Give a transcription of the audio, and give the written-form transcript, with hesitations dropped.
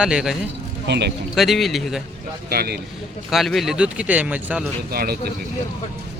आले का हे? खोंड आहे, खोंड. कधी विली ही काय? काल येईल. काल वेली. दूध किती आहे म्हणजे चालू? 38 लिटर.